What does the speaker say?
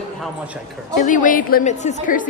How much I curse. Billy Wade limits his cursing.